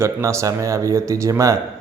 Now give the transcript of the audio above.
ઘટના સામે આવી હતી, જેમાં.